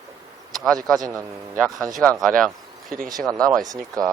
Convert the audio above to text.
아직까지는 약 1시간 가량 피딩 시간 남아 있으니까.